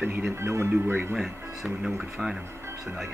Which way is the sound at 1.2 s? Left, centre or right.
Centre.